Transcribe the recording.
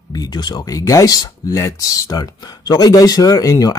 video. So okay guys, let's start. So okay guys, here in your